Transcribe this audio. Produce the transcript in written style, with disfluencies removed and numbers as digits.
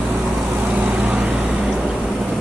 (no speech)